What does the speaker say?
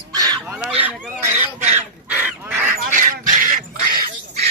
Balaji.